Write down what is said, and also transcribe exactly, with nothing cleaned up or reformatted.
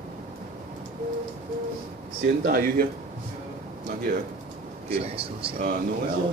Sienta, are you here? Not here. Okay. Uh, Noel.